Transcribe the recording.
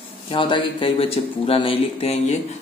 क्या होता है कि कई बच्चे पूरा नहीं लिखते हैं ये।